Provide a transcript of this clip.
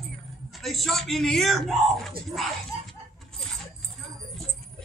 They shot me in the ear? No!